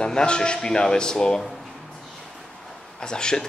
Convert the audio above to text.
Za naše špinavé slova. A za všetky